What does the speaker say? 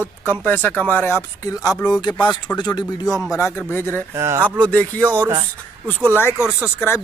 कम पैसा कमा रहे हैं। आप लोगों के पास छोटी छोटी वीडियो हम बनाकर भेज रहे हैं, आप लोग देखिए और उसको लाइक और सब्सक्राइब।